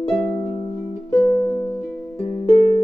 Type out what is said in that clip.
(no speech)